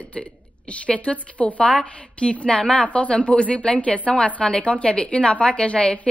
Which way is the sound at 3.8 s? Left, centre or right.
Left.